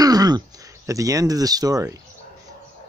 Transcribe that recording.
At the end of the story.